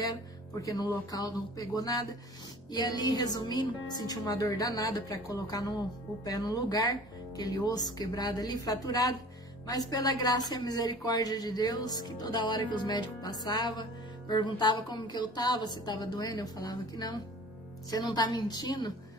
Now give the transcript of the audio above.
Porque no local não pegou nada. E ali, resumindo, senti uma dor danada para colocar o pé no lugar, aquele osso quebrado ali, fraturado. Mas pela graça e a misericórdia de Deus, que toda hora que os médicos passavam, perguntava como que eu tava, se tava doendo, eu falava que não. Você não tá mentindo?